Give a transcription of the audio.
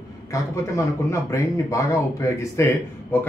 కాకపోతే మనకున్న బ్రెయిన్ని బాగా ఉపయోగిస్తే ఒక